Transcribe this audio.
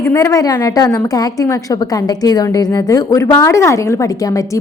വൈകുന്നേരം വരെയാണ് കേട്ടോ നമുക്ക് acting workshop conduct ചെയ്തുകൊണ്ടിരുന്നത്. ഒരുപാട് കാര്യങ്ങൾ പഠിക്കാൻ പറ്റി.